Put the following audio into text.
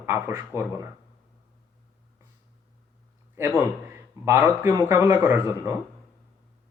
আপোষ করব না। এবং ভারতকে মোকাবেলা করার জন্য।